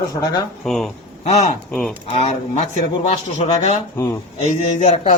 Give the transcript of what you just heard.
1200 টাকা। হ্যাঁ, আর মাক্সিরা পড়বো 800 টাকা। এই যে আরেকটা।